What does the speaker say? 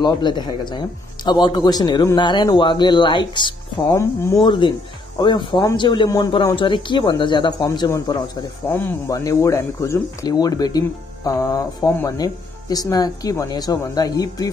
लभलाई देखाएको छ यहाँ। अब अर्को क्वेसन हेरौँ। Narayan Wagle likes farm more than. अब यो फर्म चाहिँ उसले मन पराउँछ अरे, के भन्दा ज्यादा फर्म चाहिँ मन पराउँछ अरे? फर्म भन्ने वर्ड हामी खोजौँ, वर्ड भेट्यौँ फर्म भन्ने। त्यसमा के भनेको छ भन्दा he.